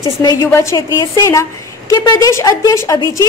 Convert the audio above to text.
जिसमें युवा क्षेत्रीय सेना के प्रदेश अध्यक्ष अभिजीत।